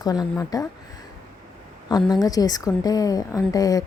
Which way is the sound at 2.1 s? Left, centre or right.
Centre.